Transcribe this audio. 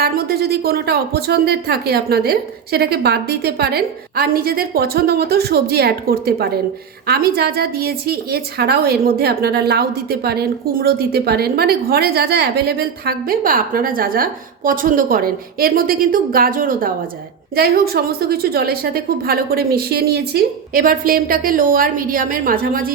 তার মধ্যে যদি কোনোটা অপছন্দের থাকে আপনাদের, সেটাকে বাদ দিতে পারেন আর নিজেদের পছন্দ মতো সবজি অ্যাড করতে পারেন। আমি যা যা দিয়েছি এছাড়াও এর মধ্যে আপনারা লাউ দিতে পারেন, কুমড়ো দিতে পারেন, মানে ঘরে যা যা অ্যাভেলেবেল থাকবে বা আপনারা যা যা পছন্দ করেন। এর মধ্যে কিন্তু গাজরও দেওয়া যায়। যাই হোক, সমস্ত কিছু জলের সাথে খুব ভালো করে মিশিয়ে নিয়েছি। এবার ফ্লেমটাকে লো আর মিডিয়ামের মাঝামাঝি।